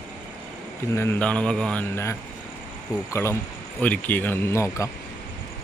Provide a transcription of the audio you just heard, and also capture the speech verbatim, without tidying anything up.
പിന്നെ എന്താണ് ഭഗവാന്റെ പൂക്കളം ഒരുക്കിയിരിക്കണമെന്ന് നോക്കാം.